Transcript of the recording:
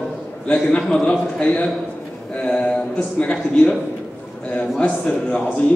لكن أحمد رأفت الحقيقة قصة نجاح كبيرة، مؤثر عظيم.